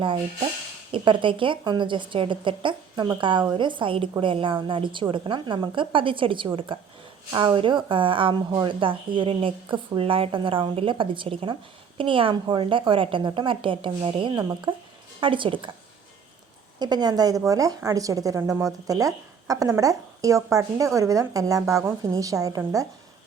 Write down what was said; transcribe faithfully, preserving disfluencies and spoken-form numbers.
ആയിട്ട് ഇപ്പുറത്തേക്ക് ഒന്ന് ജസ്റ്റ് എടുത്തിട്ട് നമുക്ക് ആ ഒരു സൈഡിൽ കൂടെ എല്ലാം ഒന്ന് അടിച്ചു കൊടുക്കണം. നമുക്ക് പതിച്ചടിച്ചു കൊടുക്കാം. ആ ഒരു ആം ഹോൾ ദാ ഈ ഒരു നെക്ക് ഫുള്ളായിട്ടൊന്ന് റൗണ്ടിൽ പതിച്ചടിക്കണം. പിന്നെ ഈ ആം ഹോളിന്റെ ഒരറ്റം തൊട്ട് മറ്റേ അറ്റം വരെയും നമുക്ക് അടിച്ചെടുക്കാം. ഇപ്പം ഞാൻ ദാ ഇതുപോലെ അടിച്ചെടുത്തിട്ടുണ്ട് മൊത്തത്തിൽ. അപ്പം നമ്മുടെ യോക്ക് പാർട്ടിന്റെ ഒരുവിധം എല്ലാ ഭാഗവും ഫിനിഷ് ആയിട്ടുണ്ട്.